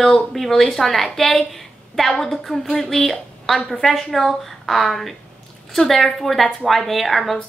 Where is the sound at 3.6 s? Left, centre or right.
Left.